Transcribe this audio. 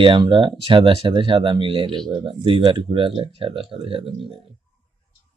আমরা সাদার সাথে সাদা মিলিয়ে দেবো। এবার দুইবার ঘুরালে সাদা সাথে সাদা মিলিয়ে দেবো।